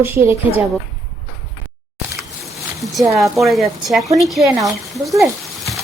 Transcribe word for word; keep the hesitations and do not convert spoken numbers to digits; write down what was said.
বসিয়ে রেখে যাব। যা পড়ে যাচ্ছে, এখনই খেয়ে নাও, বুঝলে?